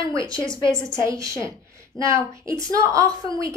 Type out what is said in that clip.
Which is visitation. Now, it's not often we